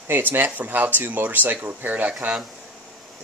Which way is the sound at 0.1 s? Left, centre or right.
Right.